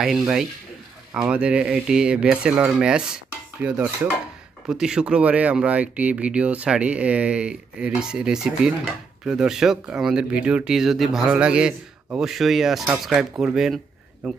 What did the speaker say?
শাহিন ভাই। আমাদের এটি ব্যাচেলর ম্যাচ। প্রিয় দর্শক, প্রতি শুক্রবারে আমরা একটি ভিডিও ছাড়ি রেসিপির। প্রিয় দর্শক, আমাদের ভিডিওটি যদি ভালো লাগে অবশ্যই সাবস্ক্রাইব করবেন এবং।